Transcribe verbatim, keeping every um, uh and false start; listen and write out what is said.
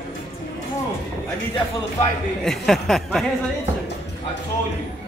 Come on. I need that for the fight, baby. My hands are itching. I told you.